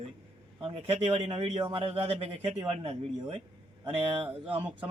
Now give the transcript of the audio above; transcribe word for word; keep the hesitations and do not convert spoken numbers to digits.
કારણ કે ખેતીવાડીના વિડીયો અમારે સાથે ભેગા ખેતીવાડીના જ વિડીયો હોય અને અમુક સમય.